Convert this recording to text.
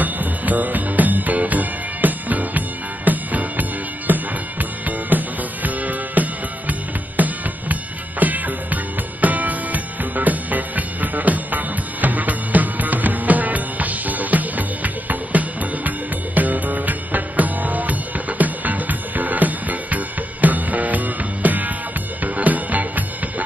(no speech)